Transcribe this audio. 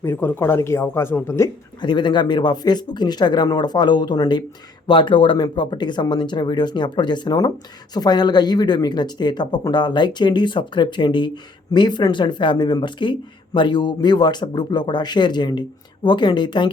మీరు కొనుక్కోవడానికి అవకాశం ఉంటుంది. అదేవిధంగా మీరు మా ఫేస్బుక్, ఇన్స్టాగ్రామ్ను కూడా ఫాలో అవుతుండండి. వాటిలో కూడా మేము ప్రాపర్టీకి సంబంధించిన వీడియోస్ని అప్లోడ్ చేస్తూనే ఉన్నాం. సో ఫైనల్గా ఈ వీడియో మీకు నచ్చితే తప్పకుండా లైక్ చేయండి, సబ్స్క్రైబ్ చేయండి, మీ friends and family మెంబర్స్కి మరియు మీ వాట్సాప్ గ్రూప్లో కూడా షేర్ చేయండి. ఓకే అండి, thank.